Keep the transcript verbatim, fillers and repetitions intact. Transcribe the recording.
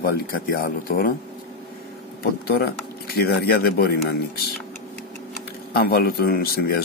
Βάλει κάτι άλλο τώρα. Οπότε τώρα η κλειδαριά δεν μπορεί να ανοίξει. Αν βάλω τον συνδυασμό.